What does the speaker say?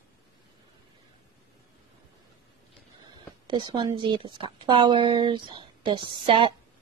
This onesie that's got flowers. This set.